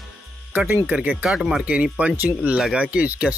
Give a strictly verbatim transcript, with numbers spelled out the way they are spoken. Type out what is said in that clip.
Cutting करके काट मार के यानी पंचिंग लगा के इसका।